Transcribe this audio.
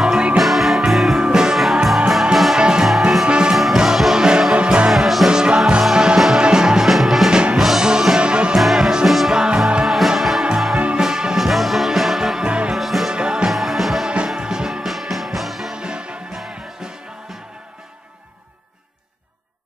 All we gotta do is try. Love will never pass us by. Love will never pass us by. Love will never pass us by. Love will never pass us by.